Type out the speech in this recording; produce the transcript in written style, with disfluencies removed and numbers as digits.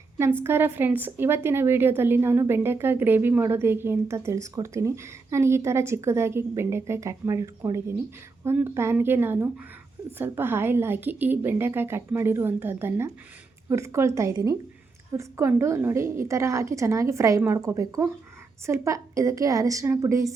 ನಮಸ್ಕಾರ ಫ್ರೆಂಡ್ಸ್, ಇವತ್ತಿನ ವಿಡಿಯೋದಲ್ಲಿ ನಾನು ಬೆಂಡೆಕಾಯಿ ಗ್ರೇವಿ ಮಾಡೋದು ಹೇಗೆ ಅಂತ ತಿಳಿಸ್ಕೊಡ್ತೀನಿ. ನಾನು ಈ ಥರ ಚಿಕ್ಕದಾಗಿ ಬೆಂಡೆಕಾಯಿ ಕಟ್ ಮಾಡಿ ಇಟ್ಕೊಂಡಿದ್ದೀನಿ. ಒಂದು ಪ್ಯಾನ್ಗೆ ನಾನು ಸ್ವಲ್ಪ ಆಯಿಲ್ ಹಾಕಿ ಈ ಬೆಂಡೆಕಾಯಿ ಕಟ್ ಮಾಡಿರುವಂಥದ್ದನ್ನು ಹುರಿದ್ಕೊಳ್ತಾ ಇದ್ದೀನಿ. ಹುರಿದ್ಕೊಂಡು ನೋಡಿ, ಈ ಥರ ಹಾಕಿ ಚೆನ್ನಾಗಿ ಫ್ರೈ ಮಾಡ್ಕೋಬೇಕು. ಸ್ವಲ್ಪ ಇದಕ್ಕೆ ಅರಿಶಿಣ ಪುಡಿ.